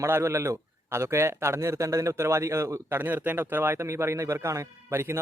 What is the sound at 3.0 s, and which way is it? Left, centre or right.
Speech, right.